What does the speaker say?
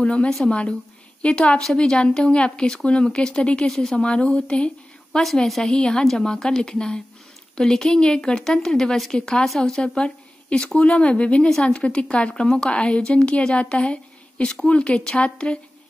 स्कूलों में समारोह, ये तो आप सभी जानते होंगे आपके स्कूलों में किस तरीके से समारोह होते हैं, बस वैसा ही यहाँ जमा कर लिखना है। तो लिखेंगे, गणतंत्र दिवस के खास अवसर पर स्कूलों में विभिन्न सांस्कृतिक कार्यक्रमों का आयोजन किया जाता है। स्कूल के छात्र।